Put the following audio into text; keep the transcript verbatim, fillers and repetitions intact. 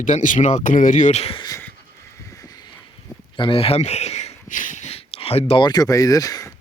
Gerçekten ismine hakkını veriyor. Yani hem davar köpeğidir.